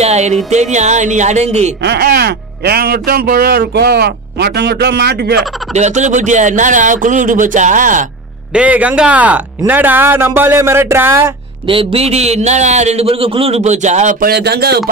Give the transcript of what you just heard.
எனக்கு தெரியும், நீ அடங்கு. என்கிட்ட போய் ஒரு கோவம், மத்தவங்கிட்ட மாட்டிப்பேன். இந்த வெத்தலை போட்டியா என்னடா குழு விட்டு போச்சா? டேய் கங்கா, என்னடா நம்பாலே மிரட்டுற? டேய் பீடி, என்னடா ரெண்டு பேருக்கும் குழு விட்டு போச்சா? பழைய கங்கா.